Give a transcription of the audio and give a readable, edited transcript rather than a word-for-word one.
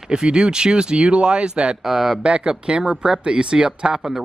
If you do choose to utilize that backup camera prep that you see up top on the